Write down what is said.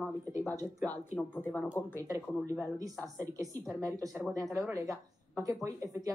Dei budget più alti non potevano competere con un livello di Sassari che sì, per merito si era guadagnata l'Eurolega, ma che poi effettivamente.